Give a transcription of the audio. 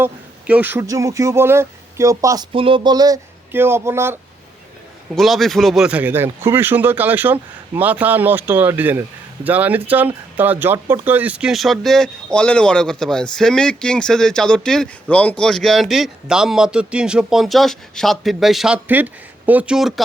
কেউ সূর্যমুখীও বলে, কেউ পাঁচ ফুলও বলে, কেউ আপনার গোলাপি ফুলও বলে থাকে। দেখেন খুবই সুন্দর কালেকশন, মাথা নষ্ট করা ডিজাইনের। যারা নিতে চান তারা ঝটপট করে স্ক্রিনশট দিয়ে অনলাইনে অর্ডার করতে পারেন। সেমি কিং সাইজের এই চাদরটির রং কস গ্যারান্টি, দাম মাত্র 350, 7 feet by 7 fit, প্রচুর।